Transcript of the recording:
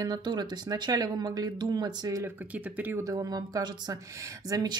Натуры. То есть вначале вы могли думать, или в какие-то периоды он вам кажется замечательным.